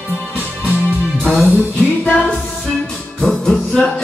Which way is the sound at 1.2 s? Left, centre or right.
Centre.